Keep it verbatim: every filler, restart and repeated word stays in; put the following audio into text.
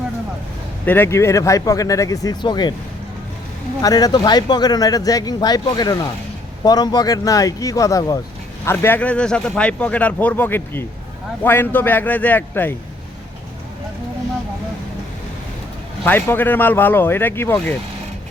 এটা কি, এটা ফাইভ পকেট না, এটা কি সিক্স পকেট? আর এটা তো ফাইভ পকেটও না, এটা জ্যাকিং ফাইভ পকেটও না, ফরম পকেট নাই, কি কথা কস। আর ব্যাগ রাইজের সাথে ফাইভ পকেট আর ফোর পকেট কি? পয়েন্ট তো ব্যাগ রাইজে একটাই। ফাইভ পকেটের মাল ভালো। এটা কি পকেট?